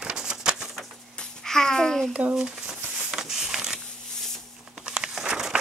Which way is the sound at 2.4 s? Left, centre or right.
Centre.